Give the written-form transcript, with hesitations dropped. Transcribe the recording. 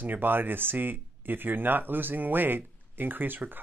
In your body to see if you're not losing weight, increase recovery.